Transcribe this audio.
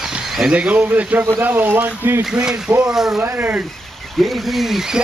And they go over the triple double. 1, 2, 3, and 4. Leonard, JB,